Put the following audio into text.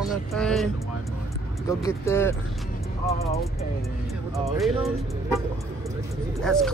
On that thing. Go get that. Oh, okay then. Oh, okay. That's